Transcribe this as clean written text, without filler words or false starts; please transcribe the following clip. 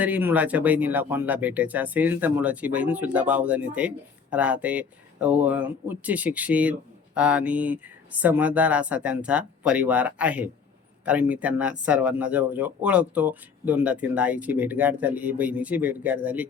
जरी मुलाच्या बहिणीला कोणाला भेटायचं असेल तर मुलाची बहीणसुद्धा बावधन येथे राहते. उच्च शिक्षित आणि समजदार असा त्यांचा परिवार आहे. कारण मी त्यांना सर्वांना जवळजवळ ओळखतो. दोनदा तीनदा आईची भेटगाठ झाली, बहिणीची भेटगाठ झाली.